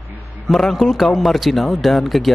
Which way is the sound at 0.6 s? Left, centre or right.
Centre.